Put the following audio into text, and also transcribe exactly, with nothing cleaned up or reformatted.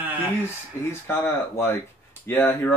He's he's kind of like, yeah, he